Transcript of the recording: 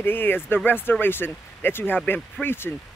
It is the restoration that you have been preaching.